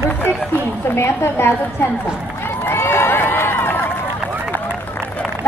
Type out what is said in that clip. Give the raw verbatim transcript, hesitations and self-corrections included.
Number sixteen, Samantha Mazzatenta.